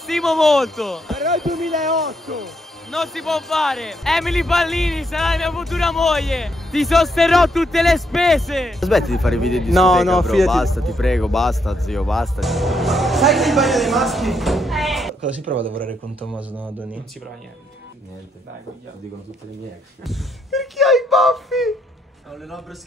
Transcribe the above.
Stimo molto. Però è il 2008. Non si può fare. Emily Pallini sarà la mia futura moglie. Ti sosterrò tutte le spese. Smetti di fare video in discoteca, bro. No, Fidati. Basta, ti prego, basta, zio, basta. Sai che il bagno dei maschi? Cosa si prova a lavorare con Tommaso Donadoni? Non si prova niente. Niente. Dai, lo dicono tutte le mie ex. Perché hai i baffi? Ho le labbra.